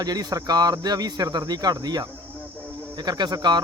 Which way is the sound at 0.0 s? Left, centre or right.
Right.